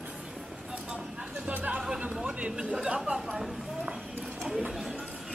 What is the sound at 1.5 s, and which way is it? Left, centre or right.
Chatter, right.